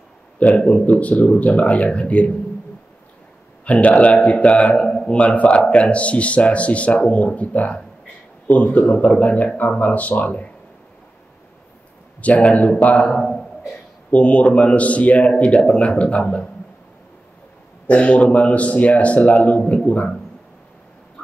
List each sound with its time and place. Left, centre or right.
0.4 s a man's voice: left
3.6 s a man's voice: left
12.2 s a man's voice: left
13.1 s a man's voice: centre
14.1 s a man's voice: left
17.8 s a man's voice: left